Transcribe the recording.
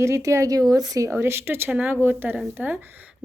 ಈ ರೀತಿಯಾಗಿ ಓದಿಸಿ ಅವರೆಷ್ಟು ಚೆನ್ನಾಗಿ ಓದ್ತಾರಂತ.